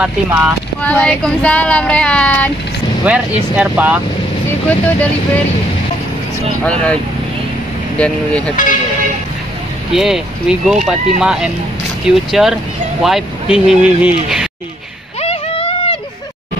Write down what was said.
Fatima. Waalaikumsalam, Rehan. Where is Erpa? She go to the library. Alright, then we have to go. Yeah, we go, Fatima and future wife. Hihihihi. Rehan!